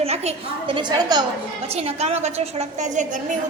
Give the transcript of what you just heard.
નાખી તેને સળગાવો. પછી નકામા કચરો સળગતા જે ગરમી.